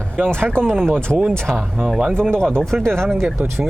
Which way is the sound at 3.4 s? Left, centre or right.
Right.